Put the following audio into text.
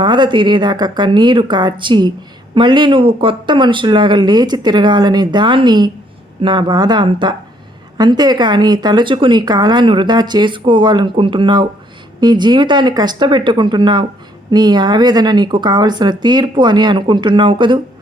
బాధ తీరేదాకా కన్నీరు కార్చి మళ్ళీ నువ్వు కొత్త మనుషుల్లాగా లేచి తిరగాలనే దాన్ని నా బాధ అంతా. అంతేకాని తలుచుకుని కాలాన్ని వృధా చేసుకోవాలనుకుంటున్నావు, నీ జీవితాన్ని కష్టపెట్టుకుంటున్నావు, నీ ఆవేదన నీకు కావలసిన తీర్పు అని అనుకుంటున్నావు కదూ.